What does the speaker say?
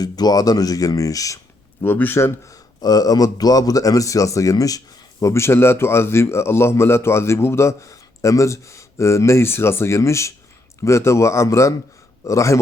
Duadan önce gelmiş. Ve bişen ama dua burada emir sigasına gelmiş. Ve bişen la tuazzib Allahümme la tuazzibhu, bu da emir nehy sigasına gelmiş. Ve de ve amran rahim.